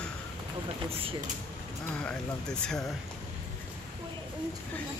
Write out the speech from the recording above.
Over this shit. Ah, I love this hair. Wait, I need to put my